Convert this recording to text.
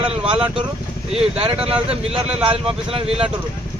వాళ్ళు అంటారు, ఈ డైరెక్టర్లు అడిగితే మిల్లర్లే లారీలు పంపిస్తారని వీళ్ళు అంటారు.